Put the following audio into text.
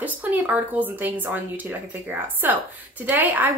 There's plenty of articles and things on YouTube I can figure out. So today I